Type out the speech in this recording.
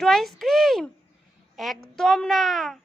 Ice cream? একদম না।